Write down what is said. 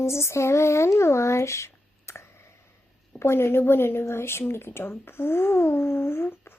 Sevmeyen mi var? Bana ne, bana ne, ben şimdi gideceğim.